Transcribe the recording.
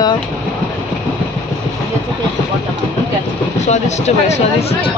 स्वादिष्ट भयो, स्वादिष्ट।